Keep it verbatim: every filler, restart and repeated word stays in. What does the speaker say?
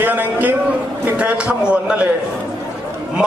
Hian engkim ti the thlamuan na le.